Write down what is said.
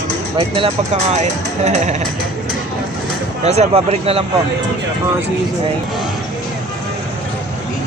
Balik na lang pagkakain. Kaya sir, babalik na lang po. Oh, sige sir.